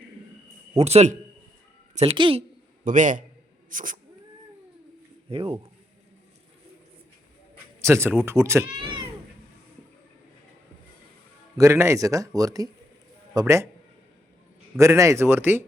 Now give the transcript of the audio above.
उठ, चल चल की बब्या. येऊ, चल चल, उठ उठ, चल. घरी नाही यायचं का वरती बबड्या? घरी नाही यायचं वरती?